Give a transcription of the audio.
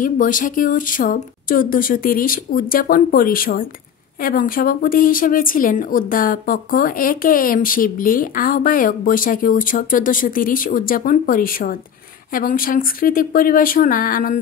বৈশাখী উৎসব 1430 উদযাপন পরিষদ এবং সভাপতি হিসেবে ছিলেন অধ্যাপক AKM Shibli, আহ্বায়ক বৈশাখী উৎসব 1430 উদযাপন পরিষদ এবং সাংস্কৃতিক পরিবেশনা আনন্দ।